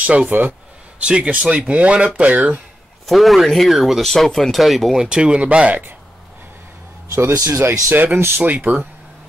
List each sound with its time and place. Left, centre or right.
0.3 s speech: right
0.9 s speech: right
3.1 s speech: centre
5.1 s speech: centre
7.2 s speech: right
7.9 s speech: right